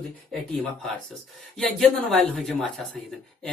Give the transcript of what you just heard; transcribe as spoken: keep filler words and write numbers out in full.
A team of horses. या गिंदन वालन हٕنٛز जमात چھِ آسان ییٚتٮ۪ن۔